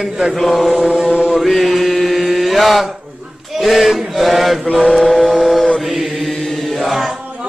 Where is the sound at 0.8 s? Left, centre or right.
Right.